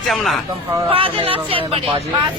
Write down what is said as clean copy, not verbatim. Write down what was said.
আমরা। বাজে লাগছে একবারে। বাজে।